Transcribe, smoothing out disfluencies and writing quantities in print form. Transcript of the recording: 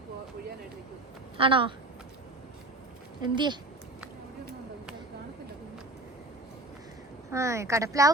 ആണോ? എന്തിയേ? ആ കടപ്ലാവ്.